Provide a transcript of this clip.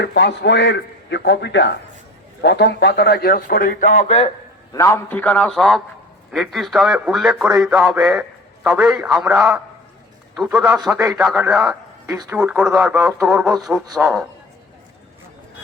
পাসবইয়ের যে কপিটা, প্রথম পাতাটা জেরক্স করে দিতে হবে, নাম ঠিকানা সব নির্দিষ্টভাবে উল্লেখ করে দিতে হবে। তবেই আমরা দ্রুততার সাথে এই টাকাটা ডিস্ট্রিবিউট করে দেওয়ার ব্যবস্থা করবো সুদ সহ।